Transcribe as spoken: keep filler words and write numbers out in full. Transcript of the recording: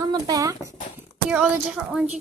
On the back, here are all the different ones you